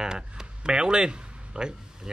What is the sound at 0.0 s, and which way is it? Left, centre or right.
Speech, centre.